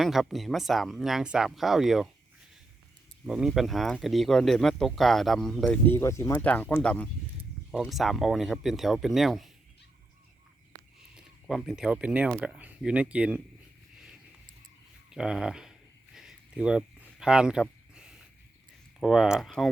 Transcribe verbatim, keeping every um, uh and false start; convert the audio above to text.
ครับนี่มาสามยางสามข้าวเดียว บ่มีปัญหาก็ดีกว่าเด็มาตกกาดำได้ดีกว่าสิมาจ้างคนดำ ของสามเอานี่ครับเป็นแถวเป็นแนว ความเป็นแถวเป็นแนวก็อยู่ในเกณฑ์ อ่า ถือว่าผ่านครับ เพราะว่าเฮา